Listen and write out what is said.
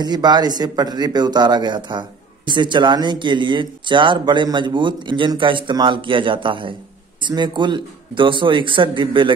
पहली बार इसे पटरी पे उतारा गया था। इसे चलाने के लिए 4 बड़े मजबूत इंजन का इस्तेमाल किया जाता है। इसमें कुल 261 डिब्बे लगे।